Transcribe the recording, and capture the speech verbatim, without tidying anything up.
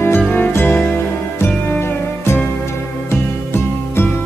(no speech)